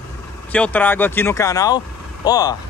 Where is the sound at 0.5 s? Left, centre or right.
Centre.